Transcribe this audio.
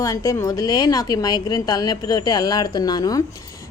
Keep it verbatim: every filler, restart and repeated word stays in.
అంటే మొదలే నాకు ఈ మైగ్రేన్ తలనొప్పితోటి అల్లాడుతున్నాను.